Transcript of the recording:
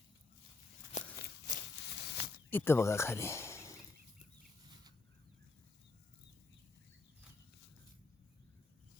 इथं बघा खाली.